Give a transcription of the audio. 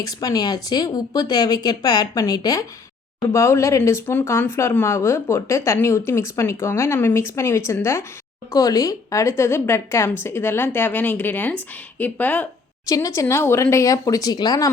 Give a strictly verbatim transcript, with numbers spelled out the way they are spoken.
Mix பண்ணியாச்சு. உப்பு தேவைக்கேற்ப ஆட் பண்ணிவிட்டு ஒரு பவுலில் ரெண்டு ஸ்பூன் கார்ன்ஃப்ளவர் மாவு போட்டு தண்ணி ஊற்றி மிக்ஸ் பண்ணிக்கோங்க. நம்ம மிக்ஸ் பண்ணி வச்சுருந்த ப்ரொக்கோலி, அடுத்தது ப்ரெட் கிரம்ப்ஸ், இதெல்லாம் தேவையான இன்க்ரீடியன்ட்ஸ். இப்போ சின்ன சின்ன உருண்டையாக பிடிச்சிக்கலாம். நம்ம.